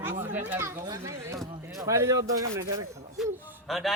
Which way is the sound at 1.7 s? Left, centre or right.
Right.